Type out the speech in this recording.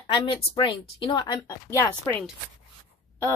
I meant sprained. You know what? Yeah, sprained.